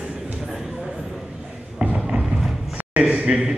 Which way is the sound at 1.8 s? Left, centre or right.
Right.